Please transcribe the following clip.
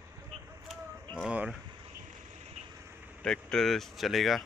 और ट्रैक्टर चलेगा।